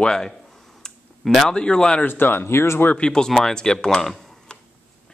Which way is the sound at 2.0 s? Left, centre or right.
Left.